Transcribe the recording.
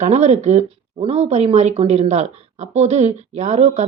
கணவருக்கு உணவு பரிமாறிக் கொண்டிருந்தாள். அப்போது யாரோ.